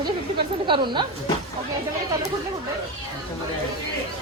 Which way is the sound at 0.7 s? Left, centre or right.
Centre.